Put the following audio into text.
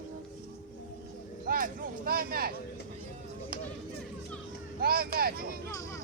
Дай, Жук, ставь мяч. Ставь мяч.